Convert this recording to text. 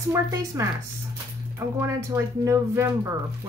Some more face masks. I'm going into like November.